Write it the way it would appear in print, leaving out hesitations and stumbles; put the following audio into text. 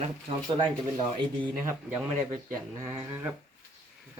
นะครับสองตัวล่างจะเป็นดอก AD นะครับ ยังไม่ได้ไปเปลี่ยนนะครับ